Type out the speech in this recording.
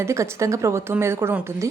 అది ఖచ్చితంగా ప్రభుత్వం మీద కూడా ఉంటుంది.